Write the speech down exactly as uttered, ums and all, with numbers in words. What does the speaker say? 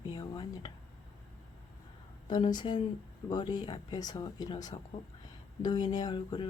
여호와니라. 너는 샘 머리 앞에서 일어서고 노인의 얼굴을.